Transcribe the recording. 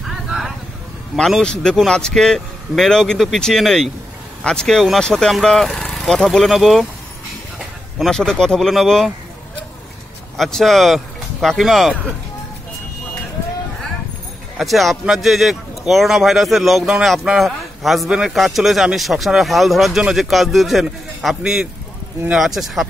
মানুষ দেখুন, আজকে মেয়েরাও কিন্তু পিছিয়ে নেই। আজকে ওনার সাথে আমরা কথা বলে নেব, ওনার সাথে কথা বলে নেব। আচ্ছা কাকিমা, আচ্ছা আপনার যে করোনা ভাইরাসের লকডাউনে আপনার হাজবেন্ডের কাজ চলেছে, আমি সংসারের হাল ধরার জন্য যে কাজ দিয়েছেন আপনি, আচ্ছা।